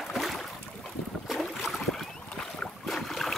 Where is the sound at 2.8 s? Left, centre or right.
Centre.